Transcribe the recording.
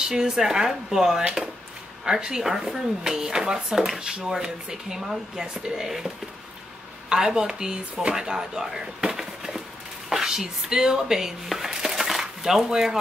Shoes that I bought actually aren't for me. I bought some Jordans. They came out yesterday. I bought these for my goddaughter. She's still a baby. Don't wear